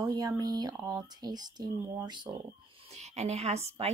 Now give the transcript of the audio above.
Yummy, all tasty morsel. And it has spice.